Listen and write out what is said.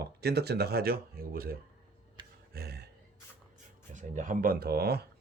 찐득찐득하죠? 이거 보세요. 예. 그래서 이제 한 번 더.